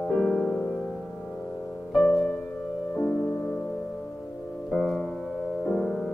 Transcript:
(no speech)